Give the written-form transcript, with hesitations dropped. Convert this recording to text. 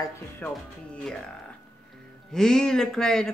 Op hier. Hele kleine.